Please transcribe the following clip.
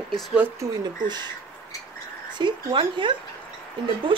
It's worth two in the bush. See, one here in the bush.